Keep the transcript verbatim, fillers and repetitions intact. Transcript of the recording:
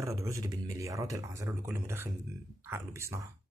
عذر بين مليارات الأعذار اللي كل مدخن عقله بيصنعها.